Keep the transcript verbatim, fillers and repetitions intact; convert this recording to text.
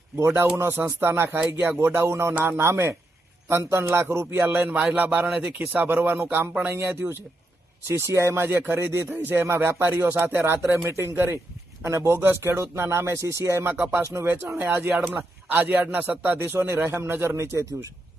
ગોડાઉનો સંસ્થાના ખાઈ ગયા. ગોડાઉનો ના- નામે ત્રણ ત્રણ લાખ રૂપિયા લઈને વાયલા બારણેથી ખિસ્સા ભરવાનું કામ પણ અહીંયા થયું છે. સીસીઆઈમાં જે ખરીદી થઈ છે એમાં વેપારીઓ સાથે રાત્રે મિટિંગ કરી અને બોગસ ખેડૂતના નામે સીસીઆઈમાં કપાસનું વેચાણ એ આજ યાર્ડના આજ યાર્ડના સત્તાધીશોની રહેમ નજર નીચે થયું છે.